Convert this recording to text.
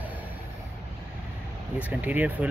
ये इसका interior full.